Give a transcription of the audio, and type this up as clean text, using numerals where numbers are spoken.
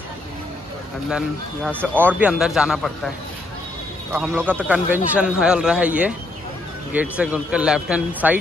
And then यहाँ से और भी अंदर जाना पड़ता है। तो हम लोग का तो कन्वेंशन हॉल रहा है ये गेट से उनके left hand side.